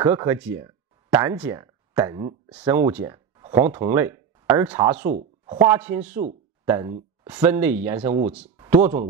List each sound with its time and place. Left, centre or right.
0.0 s speech: centre
8.0 s speech: right
8.5 s speech: centre